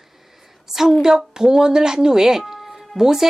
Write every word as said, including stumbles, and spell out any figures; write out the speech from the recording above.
성벽 복원을 한 후에 모세.